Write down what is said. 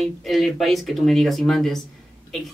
El país que tú me digas y mandes.